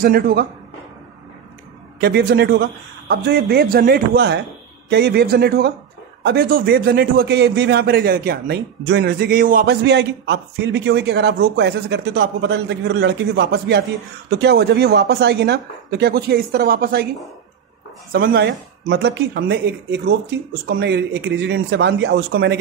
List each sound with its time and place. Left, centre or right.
0.0 s a man's voice: right
2.0 s a man's voice: right
18.1 s a man's voice: right